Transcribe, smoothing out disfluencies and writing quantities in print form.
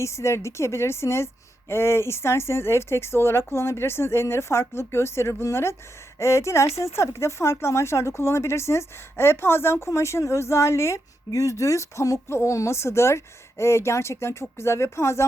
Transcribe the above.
Giysileri dikebilirsiniz. İsterseniz ev tekstili olarak kullanabilirsiniz. Enleri farklılık gösterir bunların. Dilerseniz tabii ki de farklı amaçlarda kullanabilirsiniz. Pazen kumaşın özelliği %100 pamuklu olmasıdır. Gerçekten çok güzel ve pazen